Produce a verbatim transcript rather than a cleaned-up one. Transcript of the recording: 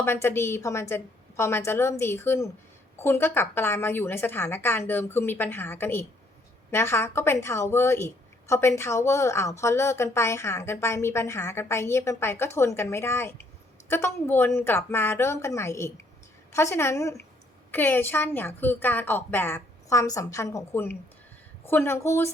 มันจะดีพอมันจะพอมันจะเริ่มดีขึ้น คุณก็กลับกลายมาอยู่ในสถานการณ์เดิม คือมีปัญหากันอีก นะคะ ก็เป็น Tower อีก พอเป็น Tower อ้าวพอเลิกกันไปห่างกันไปมีปัญหากันไปเงียบกันไปก็ทนกันไม่ได้ ก็ต้องวนกลับมาเริ่มกันใหม่อีก เพราะฉะนั้น creation เนี่ยคือการออกแบบความสัมพันธ์ของคุณ คุณทั้งคู่